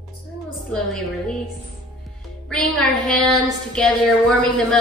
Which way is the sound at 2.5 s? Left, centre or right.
Centre.